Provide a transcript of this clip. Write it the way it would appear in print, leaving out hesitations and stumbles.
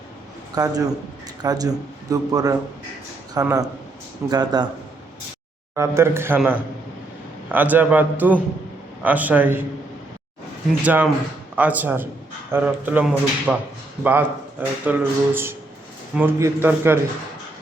কাজু কাজু দুপুরের খানা। গাদা রাতের খানা। আজাবাতু আশাই। জাম আচার রতল মুরব্বা। ভাত রতল রুজ। মুরগির তরকারি।